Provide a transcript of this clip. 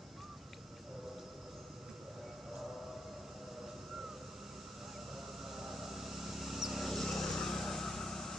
(no speech)